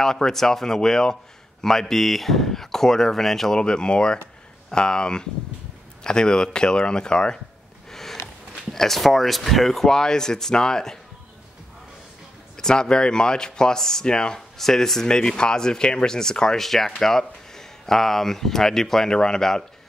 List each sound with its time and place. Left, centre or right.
0.0 s speech: centre
3.5 s speech: centre
7.9 s a sound: centre
8.7 s speech: centre
12.5 s speech: centre